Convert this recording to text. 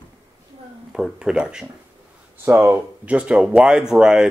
production. So just a wide variety.